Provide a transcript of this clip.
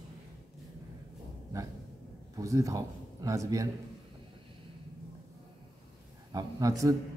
来，普字头，那这边，好，那这。